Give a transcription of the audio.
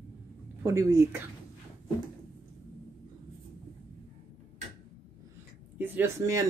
For the week. It's just me and